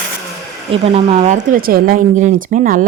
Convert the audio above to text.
இப்போ நம்ம வறுத்து வச்ச எல்லா இன்க்ரீடியன்ஸுமே நல்லா